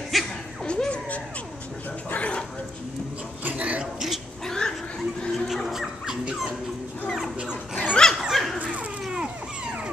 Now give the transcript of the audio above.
If that's all a threat to you or someone else, you can either indicate it.